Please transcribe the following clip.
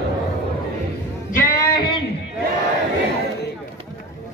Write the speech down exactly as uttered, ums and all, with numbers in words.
Jai Hind.